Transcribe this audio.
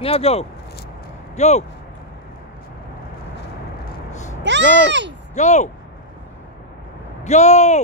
Now go. Go. Guys! Go. Go. Go.